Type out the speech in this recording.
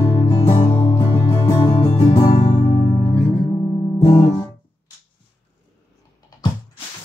(no speech)